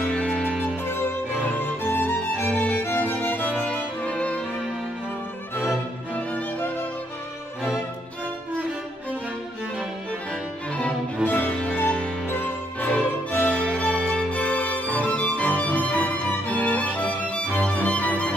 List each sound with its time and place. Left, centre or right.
0.0 s music: left
0.3 s music: centre
0.8 s music: left
4.0 s music: left
11.2 s music: left
12.3 s music: left
12.9 s music: left